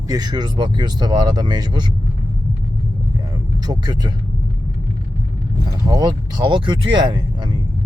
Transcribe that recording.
Yaşıyoruz, bakıyoruz tabi arada mecbur. Yani çok kötü. Yani hava kötü yani. Hani.